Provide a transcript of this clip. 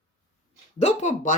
До побачення!